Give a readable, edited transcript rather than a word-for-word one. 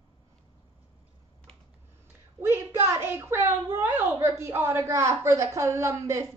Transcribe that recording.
We've got a Crown Royal rookie autograph for the Columbus